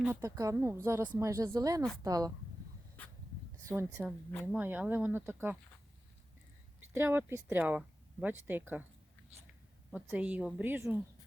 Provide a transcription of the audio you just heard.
Вона така, ну, зараз майже зелена стала. Сонця немає, але вона така пістрява-пістрява. Бачите, яка? Оце її обріжу.